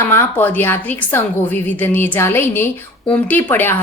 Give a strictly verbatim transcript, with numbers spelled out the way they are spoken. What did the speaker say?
પદયાત્રિક સંઘો વિવિધ નેજા લઈને ઉમટી પડ્યા.